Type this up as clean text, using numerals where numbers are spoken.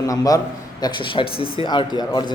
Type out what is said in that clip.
Number, 160 CC RTR.